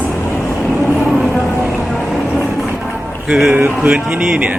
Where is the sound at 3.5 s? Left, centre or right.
Right.